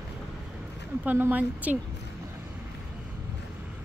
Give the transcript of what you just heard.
Apa no mancing?